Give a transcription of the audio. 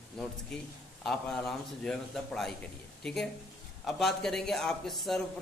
Notes की, आप आराम से जो है मतलब पढ़ाई करिए, ठीक है। अब बात करेंगे आपके।